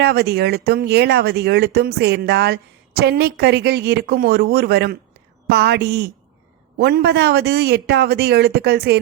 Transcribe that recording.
ஏழாவது எழுத்தும் ஏழாவது எழுத்தும் சேர்ந்தால் சென்னைக்கருகில் இருக்கும் ஒரு ஊர் வரும், பாடி. ஒன்பதாவது எட்டாவது எழுத்துக்கள்.